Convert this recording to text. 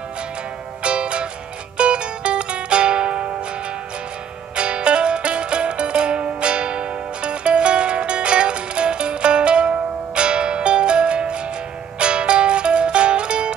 (no speech)